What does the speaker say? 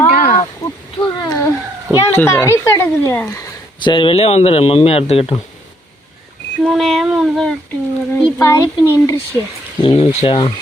குத்துது. எனக்கு அரிப்பு எடுக்குது. சரி, வெளியே வந்துடு, மம்மி எடுத்துக்கிட்டோம். மூணே மூணு தான். இப்ப அரிப்பு நின்றுச்சு. நின்றுச்சா?